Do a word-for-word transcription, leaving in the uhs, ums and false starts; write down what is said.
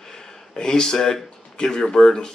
And he said, give your burdens.